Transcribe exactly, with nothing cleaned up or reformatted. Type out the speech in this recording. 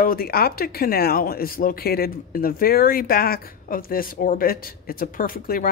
So the optic canal is located in the very back of this orbit. It's a perfectly round.